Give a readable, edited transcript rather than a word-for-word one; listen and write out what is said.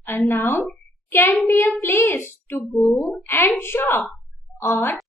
A noun can be a place to go and shop or